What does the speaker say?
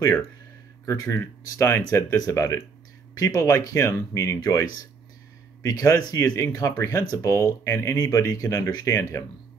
Clear. Gertrude Stein said this about it. People like him, meaning Joyce, because he is incomprehensible and anybody can understand him.